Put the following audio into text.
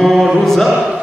Ruza.